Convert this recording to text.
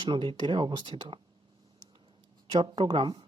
নদীর তীরে অবস্থিত। চট্টগ্রাম।